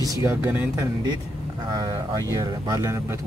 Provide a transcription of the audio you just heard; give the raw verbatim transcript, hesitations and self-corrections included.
P C ጋር አገናኝተን እንዴት አየር ባለንበት።